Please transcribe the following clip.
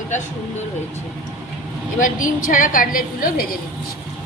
কতটা সুন্দর হয়েছে। এবার ডিম ছাড়া কাটলেটগুলো ভেজে নিচ্ছি।